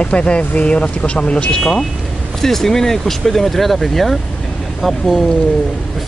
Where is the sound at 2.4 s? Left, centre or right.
Centre.